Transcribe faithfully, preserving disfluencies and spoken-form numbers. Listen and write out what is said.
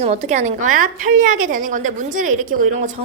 어떻게 하는 거야? 편리하게 되는 건데 문제를 일으키고 이런 거.